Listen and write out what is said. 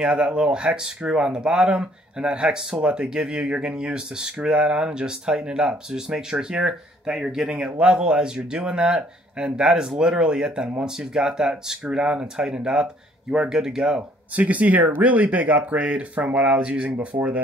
You have that little hex screw on the bottom, and that hex tool that they give you, you're going to use to screw that on and just tighten it up. So just make sure here that you're getting it level as you're doing that. And that is literally it then. Once you've got that screwed on and tightened up, you are good to go. So you can see here, really big upgrade from what I was using before.